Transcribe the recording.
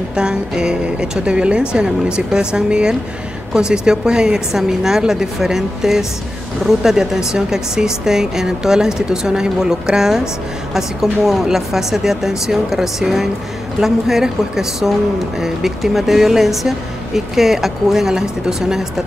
Hechos de violencia en el municipio de San Miguel consistió pues en examinar las diferentes rutas de atención que existen en todas las instituciones involucradas, así como las fases de atención que reciben las mujeres pues que son víctimas de violencia y que acuden a las instituciones estatales.